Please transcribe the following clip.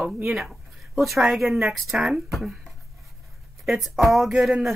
You know, we'll try again next time. It's all good in the